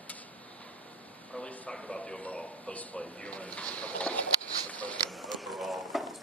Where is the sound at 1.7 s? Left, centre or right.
Left.